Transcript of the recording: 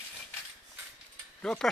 Då.